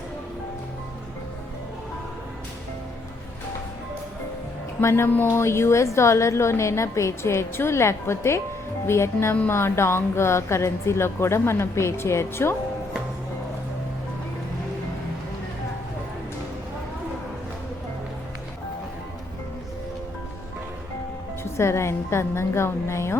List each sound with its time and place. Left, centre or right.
4.8 s a woman's voice: left
21.6 s a woman's voice: left